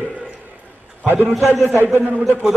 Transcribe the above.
10 నిమిషాలు చేసి అయిపోయింది అనుకుంటే.